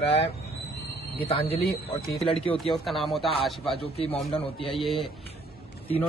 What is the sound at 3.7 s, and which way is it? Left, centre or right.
Speech, left.